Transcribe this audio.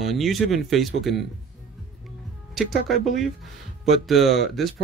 YouTube and Facebook and TikTok, I believe. But this